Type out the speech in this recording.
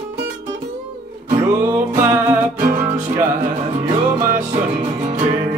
You're my blue sky, you're my sunny day.